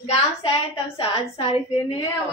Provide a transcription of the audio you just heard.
गांव से आए तब से आज साड़ी पहने हैं।